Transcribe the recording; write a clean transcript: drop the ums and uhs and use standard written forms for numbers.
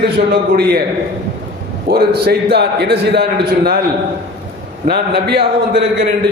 சொல்லக்கூடிய ஒரு சைத்தான் என்ன செய்தான் என்று சொன்னால், நான் நபியாக வந்திருக்கிறேன் என்று.